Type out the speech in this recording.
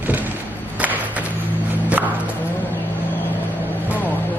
โอ้